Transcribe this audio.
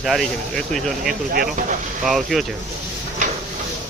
સારી છે મિત્રો. 2101 રૂપિયાનો ભાવ થયો છે.